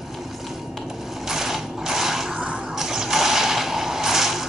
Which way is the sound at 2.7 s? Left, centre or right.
Centre.